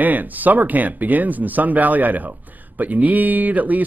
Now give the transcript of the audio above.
And summer camp begins in Sun Valley, Idaho. But you need at least